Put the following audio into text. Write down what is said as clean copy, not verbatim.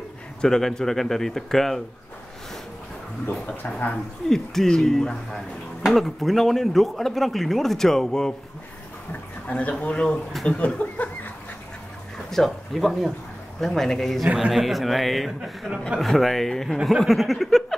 Juragan-juragan dari Tegal. Nduk pecahan. Idi. Sing murahan. Ini lagi bengi nawane nduk, ana pirang gelining ora dijawab. Ana 10. Iso. Iya, Pak. Lah mainnya kayak gitu. Mana iki rai. Rai.